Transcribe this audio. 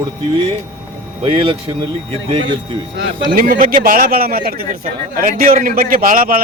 ಕೊಡ್ತೀವಿ, by election ಅಲ್ಲಿ ಗೆದ್ದೇ ಗೆಲ್ತೀವಿ. ನಿಮ್ಮ ಬಗ್ಗೆ ಬಹಳ ಬಹಳ ಮಾತಾಡ್ತಿದ್ರು ಸರ್ ರೆಡ್ಡಿ ಅವರು, ನಿಮ್ಮ ಬಗ್ಗೆ ಬಹಳ ಬಹಳ.